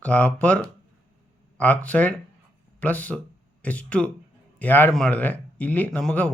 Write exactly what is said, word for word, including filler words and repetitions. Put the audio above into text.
Copper oxide plus H two add ಮಾಡಿದ್ರೆ ಇಲ್ಲಿ ನಮಗೆ.